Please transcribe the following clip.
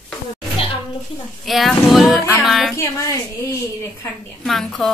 এয়া হ'ল আমাৰ মাংস।